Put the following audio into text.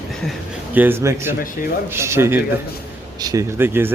Gezmek Bekleme şeyi var mı? Sen Şehirde geze.